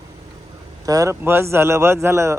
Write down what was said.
तर बस झालं, बस झालं.